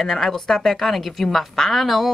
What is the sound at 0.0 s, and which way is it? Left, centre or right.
A woman's voice, centre.